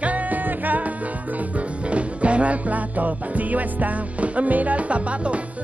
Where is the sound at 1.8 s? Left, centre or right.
Right.